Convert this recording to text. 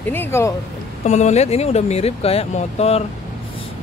Ini kalau teman-teman lihat, ini udah mirip kayak motor.